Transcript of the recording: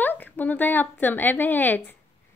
Bak, bunu da yaptım. Evet.